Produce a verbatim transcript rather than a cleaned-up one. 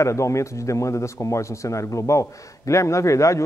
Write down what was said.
Do aumento de demanda das commodities no cenário global? Guilherme, na verdade,